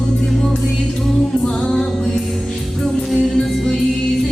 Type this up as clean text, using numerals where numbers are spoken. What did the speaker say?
Молитву мами про мир на своїй.